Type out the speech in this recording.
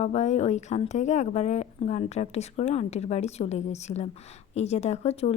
সবাই ওইখান থেকে একবারে গান প্র্যাকটিস করে আন্টির বাড়ি চলে গেছিলাম। এই যে দেখো চলে।